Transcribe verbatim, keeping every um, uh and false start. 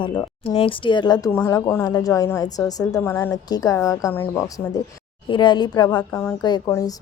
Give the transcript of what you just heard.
झालं. नेक्स्ट इयरला तुम्हाला कोणाला जॉईन व्हायचं असेल तर मला नक्की कळवा कमेंट बॉक्समध्ये. ही रॅली प्रभाग क्रमांक एकोणीस.